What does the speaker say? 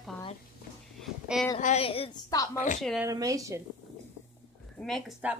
And it's stop motion animation. You make a stop.